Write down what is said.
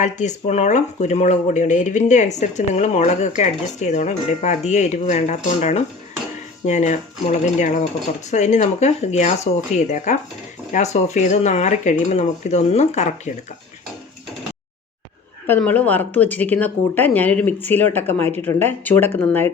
1/4 ടീസ്പൂണോളം കുരുമുളക് പൊടിയുണ്ട്. എരിവിന്റെ അനുസരിച്ച് നിങ്ങൾ മുളകൊക്കെ അഡ്ജസ്റ്റ് ചെയ്തോണം. ഇവിടെ ഇപ്പോൾ അധികം എരിവ് വേണ്ടാത്തതുകൊണ്ടാണ് ഞാൻ മുളകിന്റെ അളവൊക്കെ കുറച്ച്. ഇനി നമുക്ക് ഗ്യാസ് ഓഫ് ചെയ്തേക്കാം. ഗ്യാസ് ഓഫ് ചെയ്ത് ഒന്ന് ആറിക്കഴിയുമ്പോൾ നമുക്കിതൊന്ന് കറക്കിയെടുക്കാം. അപ്പോൾ നമ്മൾ വറുത്ത് വച്ചിരിക്കുന്ന കൂട്ട് ഞാനൊരു മിക്സിയിലോട്ടൊക്കെ മാറ്റിയിട്ടുണ്ട്. ചൂടൊക്കെ നന്നായിട്ട്.